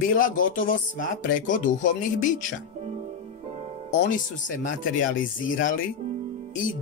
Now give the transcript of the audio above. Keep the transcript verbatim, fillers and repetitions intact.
Bila gotovo sva preko duhovnih bića. Oni su se materijalizirali i